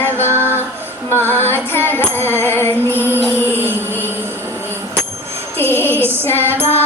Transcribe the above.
മാധവ നീ കേശവ.